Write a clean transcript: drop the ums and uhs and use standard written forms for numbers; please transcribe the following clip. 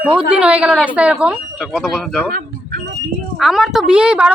বহুত দিন হয়ে গেল রাস্তা এরকম। তা কত বছর যাবো? আমার তো বিয়েই 12।